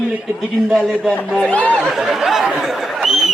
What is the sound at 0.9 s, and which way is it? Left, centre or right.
Speech, centre.